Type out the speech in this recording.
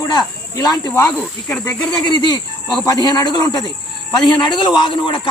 కూడా ఇలాంటి వాగు ఇక్కడ దగ్గర దగ్గర ఇది ఒక 15 అడుగులు ఉంటుంది. 15 అడుగుల వాగును కూడా.